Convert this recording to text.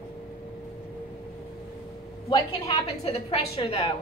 What can happen to the pressure though?